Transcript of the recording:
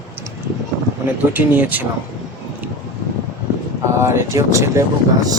মানে দুটি নিয়েছিলাম। আর এটি হচ্ছে লেবু গাছ।